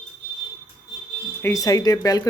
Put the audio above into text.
এই সাইডে ব্যালকনি।